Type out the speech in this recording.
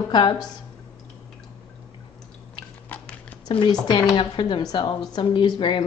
Cups. Somebody's standing up for themselves. Somebody who's very